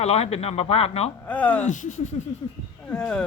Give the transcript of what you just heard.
เราให้เป็นอัมพาตเนาะ เออ เออ